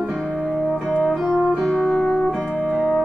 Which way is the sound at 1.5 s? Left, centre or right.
Centre.